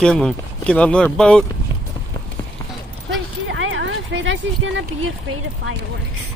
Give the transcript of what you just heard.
Get on another boat. But I'm afraid that she's going to be afraid of fireworks.